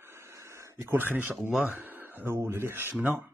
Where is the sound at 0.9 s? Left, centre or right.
Right.